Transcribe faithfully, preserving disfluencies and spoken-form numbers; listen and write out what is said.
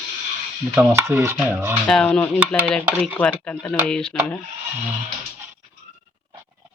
ఇంత మస్తు చేసినా కదా. అవును, ఇంట్లో ఎలక్ట్రిక్ వర్క్ అంతా నువ్వు చేసినావా? ఉమ్.